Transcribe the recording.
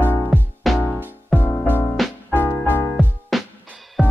(no speech)